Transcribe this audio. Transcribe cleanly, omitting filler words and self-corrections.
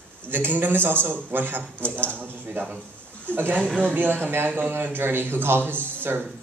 The kingdom is also what happened. Wait, I'll just read that one. Again, it will be like a man going on a journey who called his servant.